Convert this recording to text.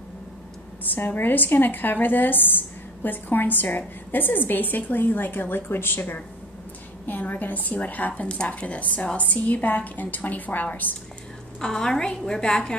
So we're just going to cover this with corn syrup. This is basically like a liquid sugar. And we're going to see what happens after this. So I'll see you back in 24 hours. All right, we're back.